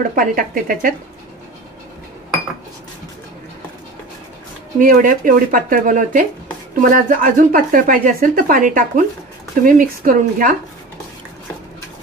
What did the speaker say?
थोडं पाणी टाकते त्याच्यात. मी एवढी पातळ बनवते. तुम्हाला जर अजून पातळ पाहिजे असेल तर पाणी टाकून तुम्ही मिक्स करून घ्या.